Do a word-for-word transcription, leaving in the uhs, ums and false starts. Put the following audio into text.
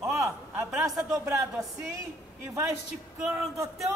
Ó, abraça dobrado assim e vai esticando até o